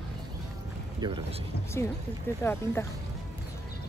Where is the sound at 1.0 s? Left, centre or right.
Centre.